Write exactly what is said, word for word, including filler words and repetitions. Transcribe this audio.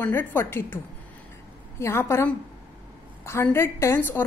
Hundred forty two. यहाँ पर हम हंड्रेड टेंस और।